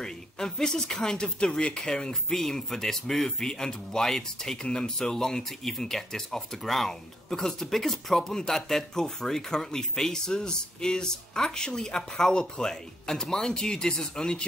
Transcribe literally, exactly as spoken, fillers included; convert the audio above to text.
And this is kind of the reoccurring theme for this movie and why it's taken them so long to even get this off the ground. Because the biggest problem that Deadpool three currently faces is actually a power play. And mind you, this is only